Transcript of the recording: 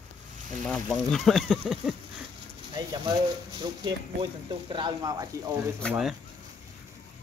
មកវង ហើយចាំមើលរូបភាពមួយសន្ទុះក្រោយមកអាជីអូវាស្វា មើល។